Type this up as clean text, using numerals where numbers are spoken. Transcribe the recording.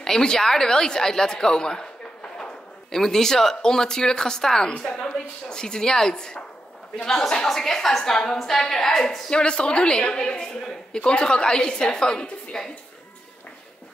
En je moet je haar er wel iets uit laten komen. Je moet niet zo onnatuurlijk gaan staan. Je staat nou een beetje zo. Ziet er niet uit. Ja, maar als ik echt ga staan, dan sta ik eruit. Ja, maar dat is toch de bedoeling? Ja, dat is de bedoeling. Je komt toch ook uit je telefoon? Niet te veel. Niet te veel.